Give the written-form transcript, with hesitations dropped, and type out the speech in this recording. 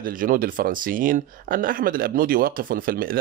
الجنود الفرنسيين أن أحمد الأبنودي واقف في المئذنة.